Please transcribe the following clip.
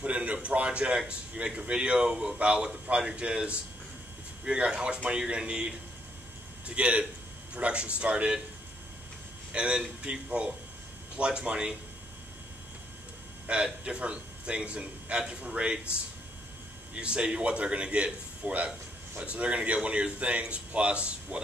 Put it into a project, you make a video about what the project is, you figure out how much money you're going to need to get production started, and then people pledge money at different things and at different rates. You say what they're going to get for that pledge. So they're going to get one of your things plus whatever.